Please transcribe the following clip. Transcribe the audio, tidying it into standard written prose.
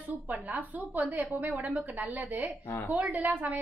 Soup பண்ணலாம். Soup வந்து எப்பவுமே உடம்புக்கு நல்லது. கோல்டுலாம்.